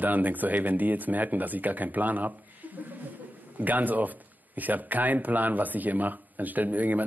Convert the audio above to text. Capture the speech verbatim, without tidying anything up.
Da und denk so, hey, wenn die jetzt merken, dass ich gar keinen Plan habe, ganz oft, ich habe keinen Plan, was ich hier mache, dann stellt mir irgendjemand